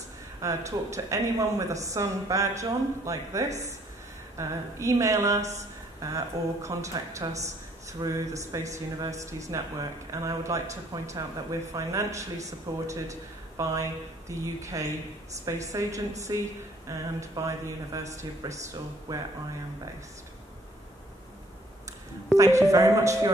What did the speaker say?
Talk to anyone with a Sun badge on, like this. Email us or contact us through the Space Universities Network. And I would like to point out that we're financially supported by the UK Space Agency and by the University of Bristol, where I am based. Thank you very much for your